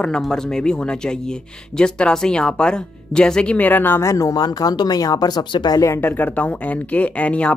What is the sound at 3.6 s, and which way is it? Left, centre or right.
Speech, left.